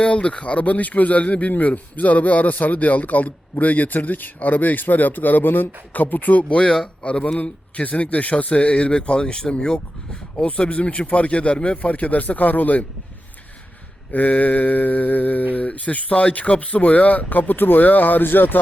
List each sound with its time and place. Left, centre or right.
0.0 s speech: left
6.5 s speech: left
10.3 s speech: left
14.1 s speech: left